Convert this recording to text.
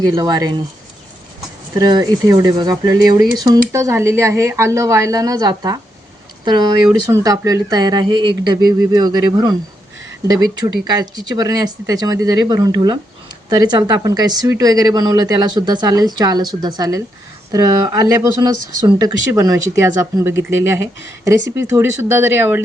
गेलं वाऱ्याने. तर इथे एवढे बघा आपल्याला एवढी सुंठ झालेली आहे, आलं व्हायला न जाता. तर एवढी सुंठ आपल्याला तयार आहे. एक डबे बिबे वगैरे भरून, डबीत छोटी काचेची बरणी असते त्याच्यामध्ये जरी भरून ठेवलं तरी चालतं. आपण काही स्वीट वगैरे बनवलं त्यालासुद्धा चालेल, चहाला सुद्धा चालेल. तर आल्यापासूनच सुंठ कशी बनवायची ती आज आपण बघितलेली आहे. रेसिपी थोडीसुद्धा जरी आवडली.